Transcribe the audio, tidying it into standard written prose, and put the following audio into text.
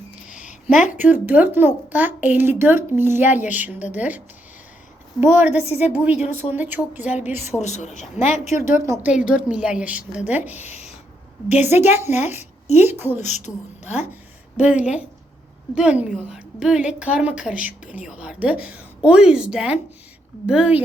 Merkür 4.54 milyar yaşındadır. Bu arada size bu videonun sonunda çok güzel bir soru soracağım. Merkür 4.54 milyar yaşındadır. Gezegenler ilk oluştuğunda böyle dönmüyorlar. Böyle karma karışık dönüyorlardı. O yüzden böyle.